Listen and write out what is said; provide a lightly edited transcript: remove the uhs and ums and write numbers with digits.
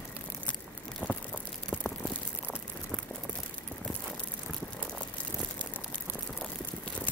(no speech)